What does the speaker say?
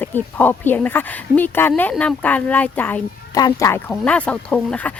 ฐกิจพอเพียงนะคะ มีการแนะนำการรายจ่ายการจ่ายของหน้าเสาธงนะคะ